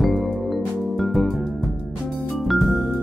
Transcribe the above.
(no speech)